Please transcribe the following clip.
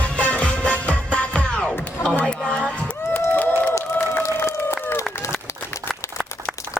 Oh my God.